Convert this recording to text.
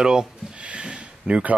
Middle. New car.